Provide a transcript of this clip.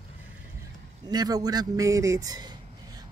Never would have made it.